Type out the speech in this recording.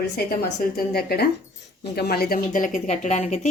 పులుసు అయితే మసులుతుంది అక్కడ. ఇంకా మలిద ముద్దలకి ఇది కట్టడానికి అయితే.